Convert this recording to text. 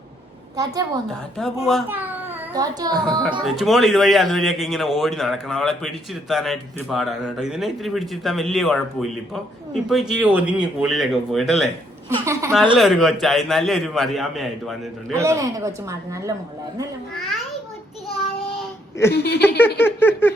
ടാറ്റ പോന്നു. ടാറ്റാ പോവാ. ടാറ്റ. ലച്ചുമോൾ ഇതുവഴി അതുവഴിയൊക്കെ ഇങ്ങനെ ഓടി നടക്കണം. അവളെ പിടിച്ചിരുത്താനായിട്ട് ഇത്തിരി പാടാണ് കേട്ടോ. ഇതിനെ ഇത്തിരി പിടിച്ചിരുത്താൻ വലിയ കുഴപ്പമില്ല. ഇപ്പൊ ഇച്ചിരി ഒതുങ്ങി കൂളിലൊക്കെ പോയിട്ടല്ലേ, നല്ലൊരു കൊച്ചായി, നല്ലൊരു മറിയാമ്മയായിട്ട് വന്നിട്ടുണ്ട് കേട്ടോ. അല്ലേ, എന്റെ കൊച്ചു മാറ്റി നല്ല മോളായിരുന്നല്ലേ?